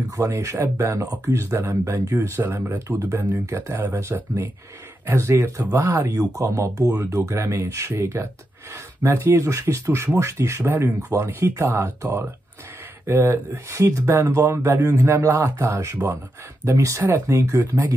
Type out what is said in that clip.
Van, és ebben a küzdelemben győzelemre tud bennünket elvezetni. Ezért várjuk a ma boldog reménységet, mert Jézus Krisztus most is velünk van hitáltal. Hitben van velünk, nem látásban, de mi szeretnénk őt meg.